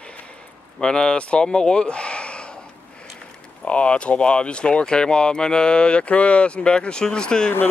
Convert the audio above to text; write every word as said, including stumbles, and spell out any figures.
Men øh, strømmen er rød. Og jeg tror bare, at vi slukker kameraet. Men øh, jeg kører sådan en mærkelig cykelsti med.